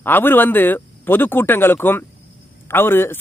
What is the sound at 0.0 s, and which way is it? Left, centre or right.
Speech, left.